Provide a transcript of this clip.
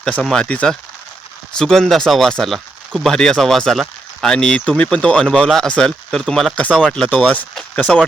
तसा मातीचा सुगंध असा वास आला, खूप भारी असा वास आला. आणि तुम्ही पण तो अनुभवला असेल तर तुम्हाला कसा वाटला तो वास, कसा वाटला?